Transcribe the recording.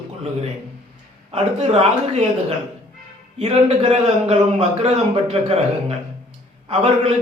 கொள்ளுகிறேன். அடுத்து ராகு கேதுகள், இரண்டு கிரகங்களும் வக்ரகம் பெற்ற கிரகங்கள். அவர்களுக்கு